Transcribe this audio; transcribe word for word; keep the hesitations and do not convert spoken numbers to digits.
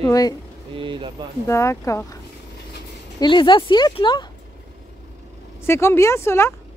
Oui. Et là-bas. D'accord. Et les assiettes là? C'est combien ceux-là?